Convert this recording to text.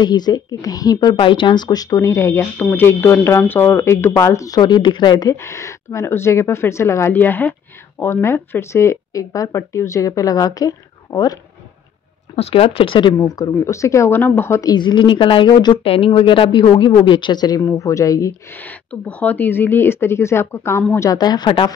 सही से कि कहीं पर बाई चांस कुछ तो नहीं रह गया। तो मुझे एक दो अंडरआर्म्स और एक दो बाल सॉरी दिख रहे थे, तो मैंने उस जगह पर फिर से लगा लिया है और मैं फिर से एक बार पट्टी उस जगह पर लगा के और उसके बाद फिर से रिमूव करूँगी। उससे क्या होगा ना, बहुत ईजीली निकल आएगा और जो टैनिंग वगैरह भी होगी वो भी अच्छे से रिमूव हो जाएगी। तो बहुत ईजीली इस तरीके से आपका काम हो जाता है फटाफट।